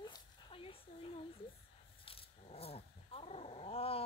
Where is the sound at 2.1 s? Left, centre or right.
Left.